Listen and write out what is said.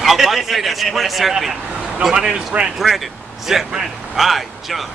I was about to say that Sprint sent me. No, my name is Brandon. Brandon sent me. Brandon. All right, John.